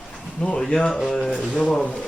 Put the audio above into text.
Ну, я вам.